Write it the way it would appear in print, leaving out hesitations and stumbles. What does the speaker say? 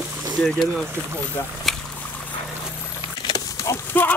Yeah, get another stick hold that. Oh.